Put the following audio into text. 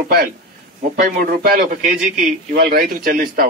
రూపాయలు, 33 రూపాయలు ఒక కేజీకి ఇవాళ రైతుకు చెల్లిస్తా.